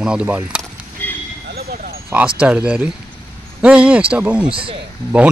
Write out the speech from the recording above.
மூணாவது பால் ஃபாஸ்ட்டாக எடுத்தார். Extra bounce.